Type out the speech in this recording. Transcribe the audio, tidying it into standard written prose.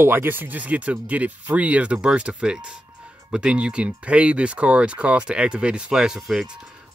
Oh, I guess you just get to get it free as the burst effects. But then you can pay this card's cost to activate its flash effects.